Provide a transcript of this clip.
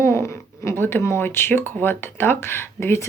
Будемо очікувати, так? Дивіться.